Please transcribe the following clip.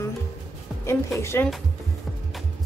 Impatient.